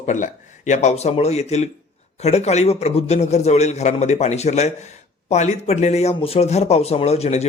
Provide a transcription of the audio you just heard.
पडलाय. या पावसामुळे येथील खडकाळी व प्रबुद्धनगर जवळील घरांमध्ये पाणी शिरलंय. पालीत पडलेल्या या मुसळधार पावसामुळे जनजीवन.